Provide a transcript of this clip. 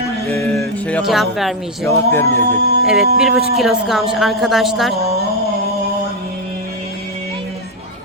Şey yapamıyor. Cevap vermeyecek. Cevap vermeyecek. Evet, 1,5 kilosu kalmış arkadaşlar.